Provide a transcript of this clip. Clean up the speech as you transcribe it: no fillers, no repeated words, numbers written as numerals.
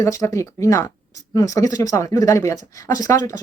24 рік, війна, ну, складні страшні обставини, люди далі бояться. А що скажуть, а що